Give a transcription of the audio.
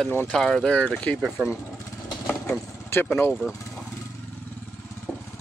And one tire there to keep it from tipping over.